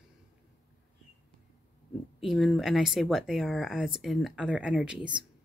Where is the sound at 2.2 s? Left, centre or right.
Centre.